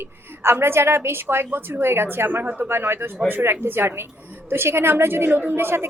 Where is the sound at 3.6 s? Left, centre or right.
Right.